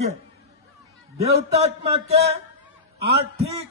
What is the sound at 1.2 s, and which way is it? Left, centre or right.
Speech, centre.